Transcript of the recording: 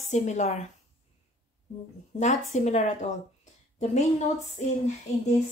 Similar. Not similar at all. The main notes in this